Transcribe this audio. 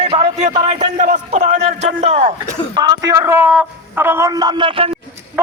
ভারতীয় তারা এজেন্ডা বাস্তবায়নের জন্য ভারতীয় এবং অন্যান্য।